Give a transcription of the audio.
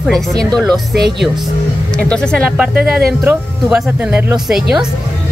Ofreciendo los sellos. Entonces en la parte de adentro tú vas a tener los sellos.